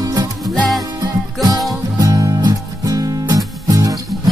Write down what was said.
Let go.